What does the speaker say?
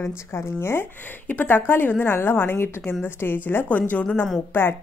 நினச்சிக்காதீங்க. இப்போ தக்காளி வந்து நல்லா வணங்கிட்டு இருக்கு. இந்த ஸ்டேஜில் கொஞ்சோண்டு நம்ம உப்பு ஆட்